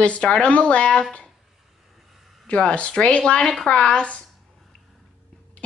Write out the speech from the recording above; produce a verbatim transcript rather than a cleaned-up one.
Start on the left, draw a straight line across,